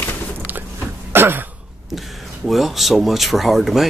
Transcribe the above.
Well, so much for hard to make.